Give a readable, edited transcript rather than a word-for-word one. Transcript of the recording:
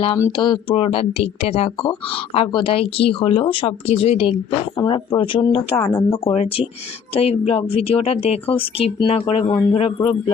তো পুরোটা দেখতে থাকো, আর কোথায় কি হলো সব কিছুই দেখবে। আমরা প্রচণ্ড তো আনন্দ করেছি। তো এই ব্লগ ভিডিওটা দেখো, স্কিপ না করে বন্ধুরা পুরো।